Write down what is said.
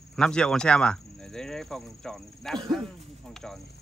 5 triệu còn xem à? Ở dưới đấy phòng tròn đắt lắm, phòng tròn.